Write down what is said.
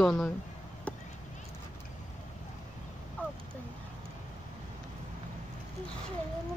Зеленую. Еще.